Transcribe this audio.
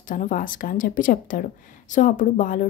ఫాస్ట్గా అని చెప్పి చెప్తాడు. సో అప్పుడు బాలుడు.